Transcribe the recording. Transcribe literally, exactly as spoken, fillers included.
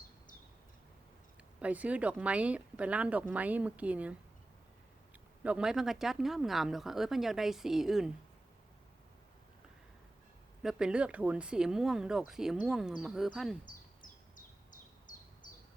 ไปซื้อดอกไม้ไปร้านดอกไม้เมื่อกี้เนี่ย ดอกไม้พันกระจัดงามงามดอกค่ะเอ้ยพันอยากได้สีอื่น แล้วไปเลือกโทนสีม่วง ดอกสีม่วงมาเฮอพัน